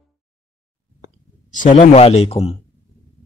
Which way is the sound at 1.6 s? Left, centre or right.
Left.